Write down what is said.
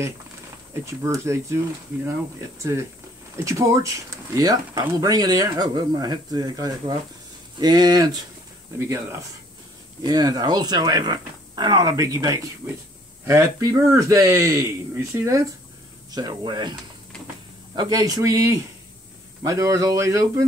At your birthday too, you know, at your porch. Yeah, I will bring it here. Oh, well, my hat off. And let me get it off. And I also have another biggie bag with happy birthday. You see that? So, okay, sweetie, my door is always open.